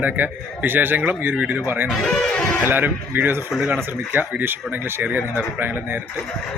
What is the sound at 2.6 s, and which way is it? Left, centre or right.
Speech, right.